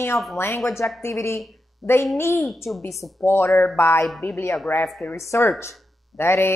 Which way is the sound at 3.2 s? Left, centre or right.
Left.